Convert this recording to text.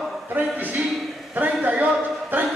35, 38, 39.